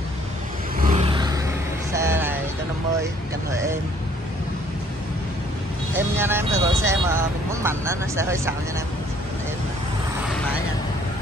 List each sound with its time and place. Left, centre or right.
0.7 s vehicle: right
5.9 s speech: centre